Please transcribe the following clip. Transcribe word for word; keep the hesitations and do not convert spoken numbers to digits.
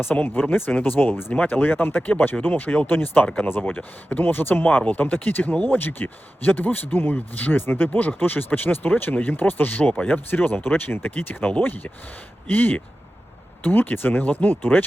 На самому виробництві не дозволили знімати, але я там таке бачив. Я думав, що я у Тоні Старка на заводі. Я думав, що це Марвел, там такі технологіки. Я дивився, думаю, жесть, не дай Боже, хтось щось почне з Туреччини, їм просто жопа. Я серйозно, в Туреччині такі технології. І турки це не глотнуть. Туреччина.